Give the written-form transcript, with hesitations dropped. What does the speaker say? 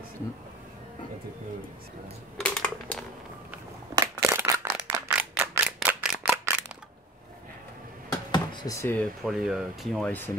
La technologie. Ça c'est pour les clients ASMR.